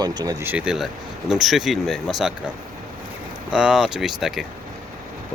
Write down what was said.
Kończę na dzisiaj tyle. Będą trzy filmy, masakra. A oczywiście takie.